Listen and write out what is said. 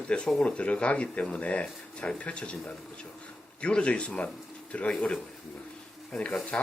때 속으로 들어가기 때문에 잘 펼쳐진다는 거죠. 기울어져 있으면 들어가기 어려워요. 그러니까.